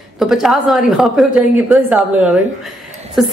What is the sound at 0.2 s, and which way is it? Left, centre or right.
A woman's voice, centre.